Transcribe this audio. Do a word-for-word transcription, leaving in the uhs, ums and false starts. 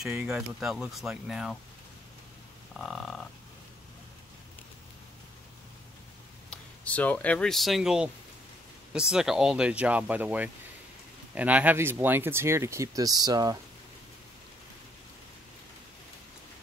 Show you guys what that looks like now. Uh, so every single, this is like an all-day job, by the way, and I have these blankets here to keep this uh,